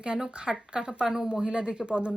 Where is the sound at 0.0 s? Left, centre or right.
Right.